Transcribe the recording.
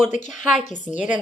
Oradaki herkesin, yerel